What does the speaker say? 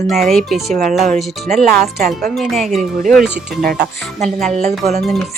നിറയിപ്പിച്ച് വെള്ളം ഒഴിച്ചിട്ടുണ്ട്. ലാസ്റ്റ് അല്പം വിനാഗിരി കൂടി ഒഴിച്ചിട്ടുണ്ട് കേട്ടോ. നല്ലതുപോലെ ഒന്ന് മിക്സ്.